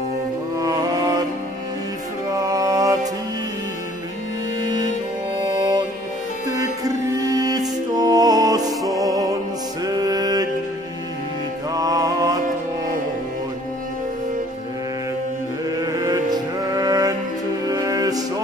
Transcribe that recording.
Vari frati minori de Christo son seguitatori, delle gente.